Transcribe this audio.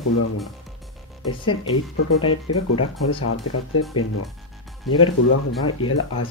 පුළුවන් වුණා. SN8 prototype එක ගොඩක් හොඳ සාර්ථකත්වයක් පෙන්නුවා. මේකට පුළුවන් වුණා ඉහළ.